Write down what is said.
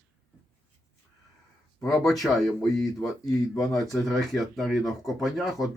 Пробачаємо їй 12 ракет на ринок в Копанях.